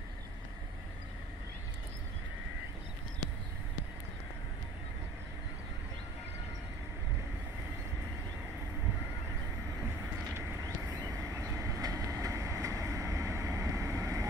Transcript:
(no speech)